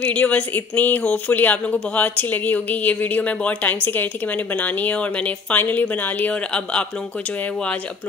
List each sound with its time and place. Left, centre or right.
0.0 s speech: centre